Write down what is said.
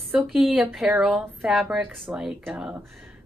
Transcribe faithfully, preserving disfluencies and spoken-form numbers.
Silky apparel fabrics like uh,